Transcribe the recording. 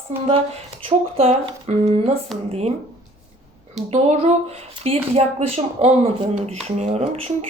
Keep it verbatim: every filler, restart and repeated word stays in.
Aslında çok da nasıl diyeyim, doğru bir yaklaşım olmadığını düşünüyorum. Çünkü